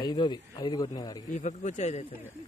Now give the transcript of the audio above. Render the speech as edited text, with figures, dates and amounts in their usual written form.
ఐదోది, ఐదు కొట్టినది అడిగి. ఈ పక్కకు వచ్చి ఐదు అవుతుంది.